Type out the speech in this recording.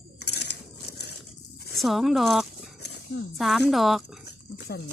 สองดอก สามดอก สั่น